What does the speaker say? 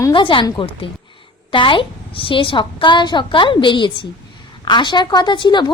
গঙ্গা চান করতে। তাই সে সকাল সকাল বেরিয়েছি। আসার কথা ছিল।